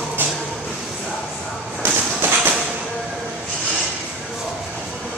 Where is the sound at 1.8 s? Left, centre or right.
Right.